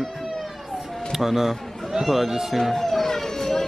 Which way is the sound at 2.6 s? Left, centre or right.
Centre.